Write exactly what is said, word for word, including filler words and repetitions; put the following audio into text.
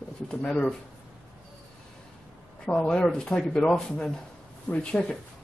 So it's just a matter of trial and error, just take a bit off and then recheck it.